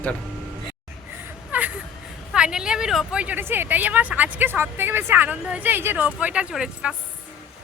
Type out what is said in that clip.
Finally আমি ropeway চড়েছি, এটাই আমার আজকে সব থেকে বেশি আনন্দ হয়েছে, এই যে রোপওয়েটা চড়েছি, বাস।